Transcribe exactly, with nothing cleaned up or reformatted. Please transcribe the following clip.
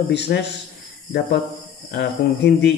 Business, dapat uh, kung hindi.